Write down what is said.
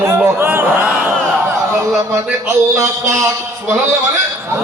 সুবহানাল্লাহ মানে আল্লাহ পাক, সুবহানাল্লাহ মানে।